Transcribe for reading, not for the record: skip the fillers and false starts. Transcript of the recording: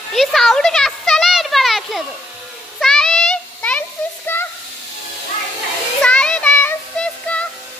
ఈ సౌండ్కి అస్సలే వినపడట్లేదు. సాయి డాన్స్ తీసుకో, సాయి డాన్స్ తీసుకో.